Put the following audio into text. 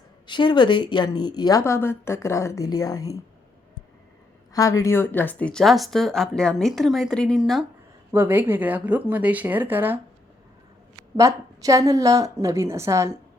शिरवदे यांनी याबाबत तक्रार दिली आहे. हा व्हिडिओ जास्तीत जास्त आपल्या मित्रमैत्रिणींना व वेगवेगळ्या ग्रुपमध्ये शेअर करा. चॅनलला नवीन असाल.